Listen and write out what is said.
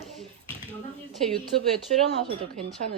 제 유튜브에 출연하셔도 괜찮은.